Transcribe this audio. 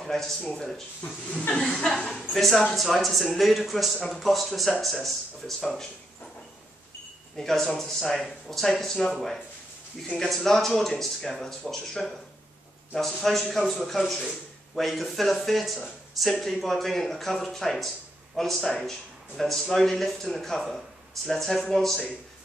Populate a small village. This appetite is in ludicrous and preposterous excess of its function. And he goes on to say, or take it another way, you can get a large audience together to watch a stripper. Now suppose you come to a country where you could fill a theatre simply by bringing a covered plate on a stage and then slowly lifting the cover to let everyone see.